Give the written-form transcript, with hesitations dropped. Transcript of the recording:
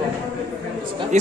इसका।